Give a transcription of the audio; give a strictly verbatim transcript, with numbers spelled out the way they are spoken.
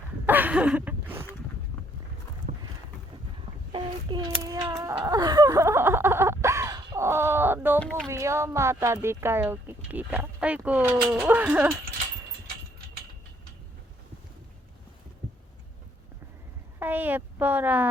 애기야. 어, 너무 위험하다, 네가 여기 끼가. 아이고. 아이, 예뻐라.